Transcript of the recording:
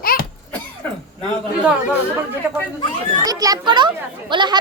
তুমি ধরো ধরো, তোমার যেটা পছন্দ। ক্ল্যাপ করো, বলো।